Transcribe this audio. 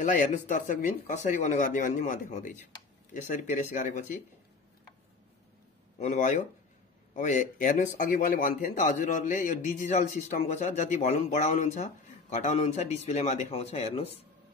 यसलाई हेर्नुहोस् दर्शकबिन, कसरी अन गर्ने भन्ने म देखाउँदैछु। यसरी प्रेस गरेपछि अन भयो। अब हेर्नुहोस्, अघि मैले भन्थेँ नि त हजुरहरूले यो डिजिटल सिस्टमको छ, जति भल्युम बढाउनुहुन्छ घटाउनुहुन्छ डिस्प्लेमा देखाउँछ। हेर्नुहोस्।